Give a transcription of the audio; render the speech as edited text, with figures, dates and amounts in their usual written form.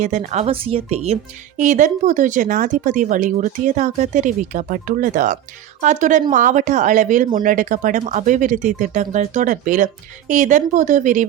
அவசியத்தை இதன்போது ஜனாதிபதி வலியுறுத்தியதாக தெரிவிக்கப்பட்டுள்ளது. அத்துடன் மாவட்ட அளவில் முன்னெடுக்கப்படும் அபிவிருத்தி திட்டங்கள் தொடர்பில் இதன்போது.